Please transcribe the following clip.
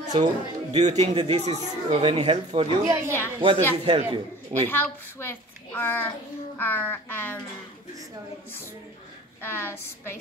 So, do you think that this is of any help for you? Yeah. What does it help you with? It helps with our space.